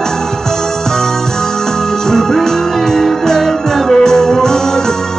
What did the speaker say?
To believe they never would.